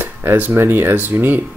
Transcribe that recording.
as many as you need.